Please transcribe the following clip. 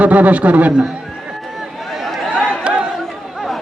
প্রবেশ করবেন না।